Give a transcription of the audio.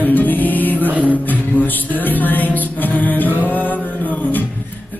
We will watch the flames burn over and on.